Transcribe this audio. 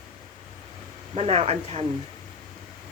มะนาวอัญชัน